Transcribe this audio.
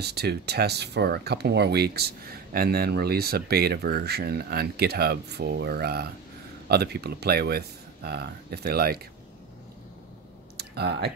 To test for a couple more weeks and then release a beta version on GitHub for other people to play with if they like. I